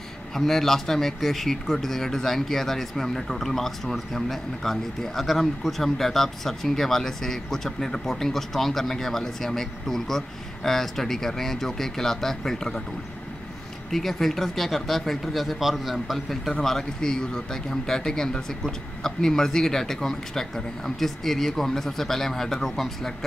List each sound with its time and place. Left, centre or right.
0.3 s a man's voice: centre
13.8 s speech: centre
16.6 s a man's voice: centre